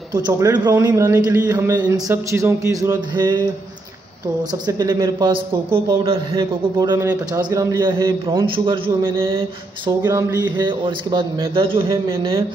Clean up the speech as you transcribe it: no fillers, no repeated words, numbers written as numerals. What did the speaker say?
तो chocolate brownie बनाने के लिए हमें इन सब चीज़ों की ज़रूरत है। तो सबसे पहले मेरे पास कोको पाउडर है। कोको पाउडर मैंने 50 ग्राम लिया है। ब्राउन शुगर जो मैंने 100 ग्राम ली है और इसके बाद मैदा जो है मैंने